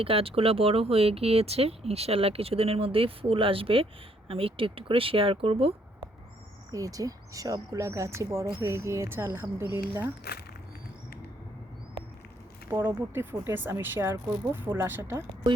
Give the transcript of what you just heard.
গাছগুলো বড় হয়ে গিয়েছে, ইনশাল্লাহ কিছুদিনের মধ্যেই ফুল আসবে। আমি একটু একটু করে শেয়ার করব। এই যে সবগুলা গাছই বড় হয়ে গিয়েছে আলহামদুলিল্লাহ। পরবর্তী ফুটেজ আমি শেয়ার করব ফুল আসাটা। ওই।